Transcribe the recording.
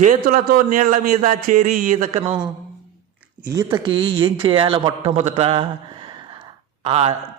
చేతులతో నీళ్ల మీద చేరి ఈతకను. ఈతకి ఏం చేయాలో మొట్టమొదట ఆ